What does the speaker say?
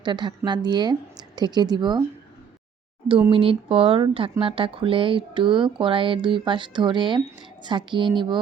একটা ঢাকনা দিয়ে ঢেকে দিব। 2 মিনিট পর ঢাকনাটা খুলে একটু কড়াইয়ের দুই পাশ ধরে ছাঁকিয়ে নিব।